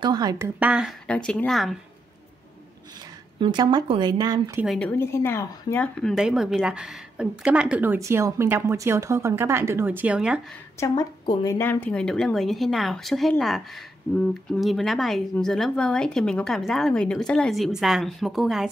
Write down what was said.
Câu hỏi thứ ba đó chính là trong mắt của người nam thì người nữ như thế nào nhá. Đấy, bởi vì là các bạn tự đổi chiều, mình đọc một chiều thôi, còn các bạn tự đổi chiều nhá. Trong mắt của người nam thì người nữ là người như thế nào? Trước hết là nhìn vào lá bài The Lover ấy thì mình có cảm giác là người nữ rất là dịu dàng, một cô gái.